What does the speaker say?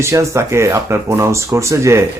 তাকে আপনার প্রোনাউন্স করছে যে।